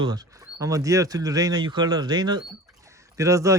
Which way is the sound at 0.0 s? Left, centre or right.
Centre.